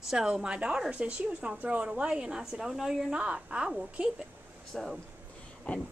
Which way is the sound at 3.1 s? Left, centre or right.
Right.